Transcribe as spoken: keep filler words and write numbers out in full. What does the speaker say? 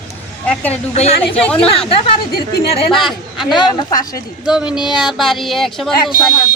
একেবারে ডুবে গেছে। পাশে জমিনে আর বাড়ি একশো।